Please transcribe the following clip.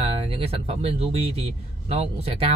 Những cái sản phẩm bên Ruby thì nó cũng sẽ cao.